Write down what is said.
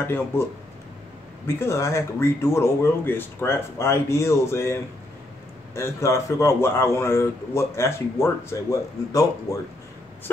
Goddamn book. Because I had to redo it over and over again, scrap ideas and try to figure out what I want to, what actually works and what don't work.